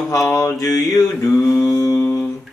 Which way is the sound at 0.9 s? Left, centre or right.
Left.